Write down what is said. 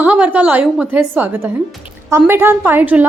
Mahavarta live मध्ये स्वागत आहे. आंबेठाण पाय जिल्हा.